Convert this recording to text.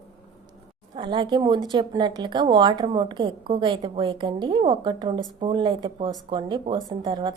అలాగే ముందు చెప్పినట్లుగా వాటర్ మటుకు ఎక్కువగా అయితే పోయకండి, 1-2 స్పూన్లు అయితే పోసుకోండి. పోసిన తర్వాత.